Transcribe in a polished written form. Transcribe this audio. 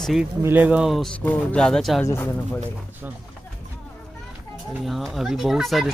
Seat मिलेगा उसको ज़्यादा चार्जेस देना पड़ेगा। तो यहाँ अभी बहुत सारे।